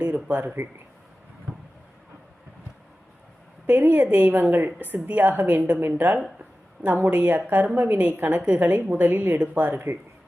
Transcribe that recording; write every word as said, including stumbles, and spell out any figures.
இருப்பார்கள். பெரிய தெய்வங்கள் சித்தியாக வேண்டும் என்றால் நம்முடைய கர்மவினை கணக்குகளை முதலில் எடுப்பார்கள்.